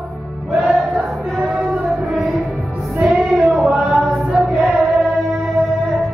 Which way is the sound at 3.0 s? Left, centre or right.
Centre.